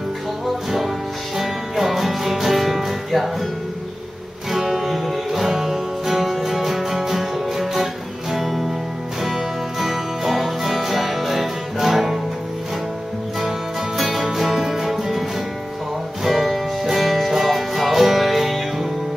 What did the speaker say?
ขอโทษที่ฉันยอมทิ้งทุกอย่าง อยู่ในวันที่เธอ ก็เข้าใจไม่เป็นไร ขอโทษที่ฉันชอบเขาไม่อยู่